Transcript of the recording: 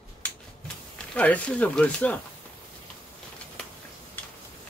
All right, this is some good stuff.